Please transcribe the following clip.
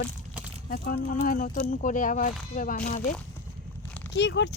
এখন মনে হয় নতুন করে আবার পুরো বানাবে। কি করছো?